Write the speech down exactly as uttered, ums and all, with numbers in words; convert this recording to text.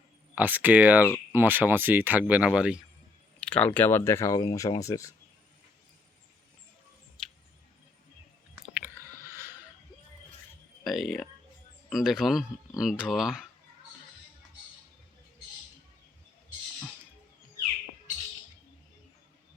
আজকে আর মশা মাছি থাকবে না বাড়ি, কালকে আবার দেখা হবে মশা মাছির। এই দেখুন ধোয়া।